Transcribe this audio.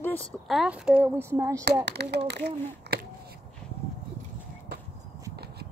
This after we smash that big old camera.